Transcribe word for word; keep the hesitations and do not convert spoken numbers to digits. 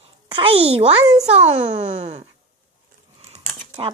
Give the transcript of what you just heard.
카이 완성! 자,